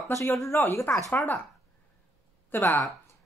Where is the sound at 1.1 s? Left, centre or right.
Left.